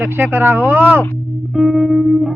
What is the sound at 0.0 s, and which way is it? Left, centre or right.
Speech, right.